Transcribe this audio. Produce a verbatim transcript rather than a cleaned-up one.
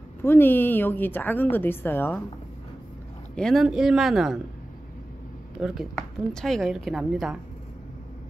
분이 여기 작은 것도 있어요. 얘는 일만 원. 이렇게 분 차이가 이렇게 납니다.